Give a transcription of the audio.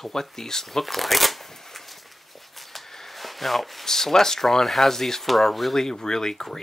What these look like. Now, Celestron has these for a really, really great